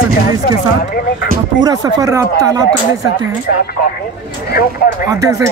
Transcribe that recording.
सकते हैं इसके साथ और पूरा सफ़र आप तालाब का ले सकते हैं। आप देख सकते।